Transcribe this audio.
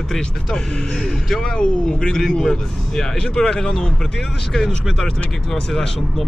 Triste. Então, o teu é o Green Bullet. Yeah. A gente depois vai arranjar um nome para ti. Deixa aí nos comentários também o que é que vocês acham de nome.